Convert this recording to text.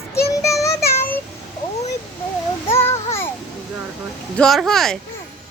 দিলে তাই ওই দেওয়া হয়। জ্বর হয়।